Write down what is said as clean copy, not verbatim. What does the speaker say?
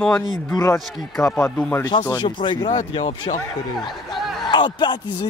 Но они дурачки подумали, что Сейчас еще они сильные. проиграют, Я вообще охуею. Опять, извини.